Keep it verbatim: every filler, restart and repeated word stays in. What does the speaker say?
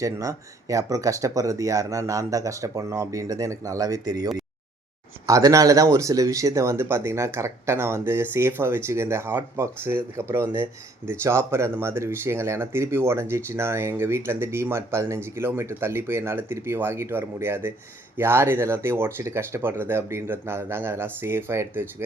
அப்புறம் கஷ்டப்படுறது யாருன்னா நான் தான் கஷ்டப்படணும் அப்படின்றது எனக்கு நல்லாவே தெரியும். அதனால தான் ஒரு சில விஷயத்த வந்து பார்த்திங்கன்னா கரெக்டாக நான் வந்து சேஃபாக வச்சுக்க இந்த ஹாட் பாக்ஸு, அதுக்கப்புறம் வந்து இந்த சாப்பர், அந்த மாதிரி விஷயங்கள். ஏன்னா திருப்பி உடஞ்சிச்சின்னா எங்கள் வீட்டிலேருந்து டிமார்ட் பதினஞ்சு கிலோமீட்டர் தள்ளி போய் என்னால் திருப்பி வாங்கிட்டு வர முடியாது. யார் இது எல்லாத்தையும் உடச்சிட்டு கஷ்டப்படுறது அப்படின்றதுனால தாங்க அதெல்லாம் சேஃபாக எடுத்து வச்சுக்குவேன்.